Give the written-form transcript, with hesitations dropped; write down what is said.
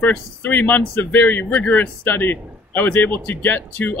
First 3 months of very rigorous study, I was able to get to